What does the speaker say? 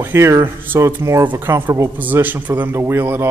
Here, so it's more of a comfortable position for them to wheel it off.